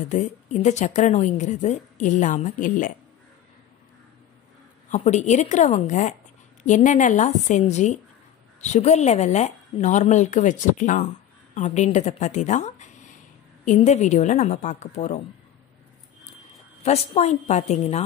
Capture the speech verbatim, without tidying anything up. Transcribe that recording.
இந்த சர்க்கரை நோய்ங்கிறது இல்லாமல் இல்லை. அப்படி இருக்கிறவங்க என்னென்னலாம் செஞ்சு சுகர் லெவலை நார்மலுக்கு வச்சுருக்கலாம் அப்படின்றத பற்றி தான் இந்த வீடியோவில் நம்ம பார்க்க போகிறோம். ஃபஸ்ட் பாயிண்ட் பார்த்தீங்கன்னா,